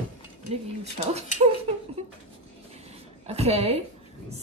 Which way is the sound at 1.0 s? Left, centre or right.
Right.